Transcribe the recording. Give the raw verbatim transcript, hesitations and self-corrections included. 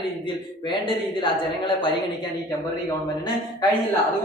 രീതിയിൽ വേണ്ട രീതിയിൽ ആ ജനങ്ങളെ പരിഗണിക്കാൻ ഈ ടെമ്പററി ഗവൺമെന്റിന് കഴിഞ്ഞില്ല. അതുകൊണ്ട്.